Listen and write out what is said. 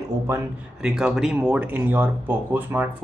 Open recovery mode in your Poco smartphone.